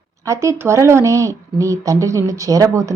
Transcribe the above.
అతి త్వరలోనే నీ తండ్రి నిన్ను చేరబోతున్నారు.